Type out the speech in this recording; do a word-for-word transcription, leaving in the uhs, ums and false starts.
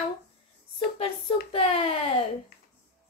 Super, super!